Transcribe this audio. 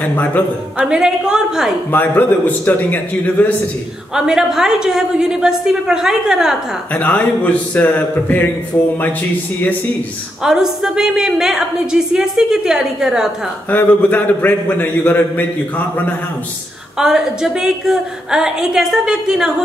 And my brother. और मेरा एक और भाई। My brother was studying at university. और मेरा भाई जो है वो यूनिवर्सिटी में पढ़ाई कर रहा था। And I was preparing for my GCSEs. और उस समय में मैं अपने GCSE की तैयारी कर रहा था। However, without a breadwinner, you got to admit you can't run a house. और जब एक ऐसा व्यक्ति ना हो।